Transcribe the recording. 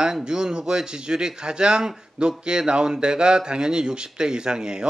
윤 후보의 지지율이 가장 높게 나온 데가 당연히 60대 이상이에요.